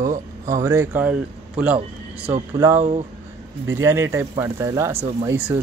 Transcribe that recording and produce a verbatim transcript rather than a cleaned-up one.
ಅವರೆಕಾಳು pulao. So pulao biryani type ಮಾಡ್ತಾಯಿಲ್ಲ, so Mysuru.